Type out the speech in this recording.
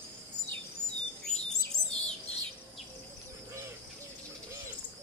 (no speech)